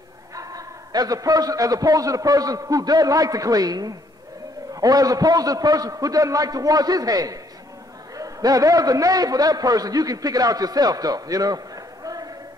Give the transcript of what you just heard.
As opposed to the person who doesn't like to clean, or as opposed to the person who doesn't like to wash his hands. Now, there's a name for that person. You can pick it out yourself, though, you know.